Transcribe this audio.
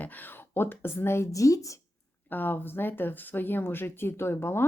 От знайдіть, знаєте, в своєму житті той баланс.